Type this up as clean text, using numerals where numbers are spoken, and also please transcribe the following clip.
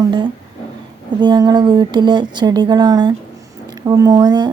ഇത് ഞങ്ങളെ വീട്ടിലെ ചെടികളാണ്. അപ്പോൾ മോന്.